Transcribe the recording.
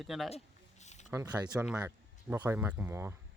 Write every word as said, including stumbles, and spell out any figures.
ฮ็ดจั่งใด คนไข้ส่วนมากบ่ค่อยมักหมอ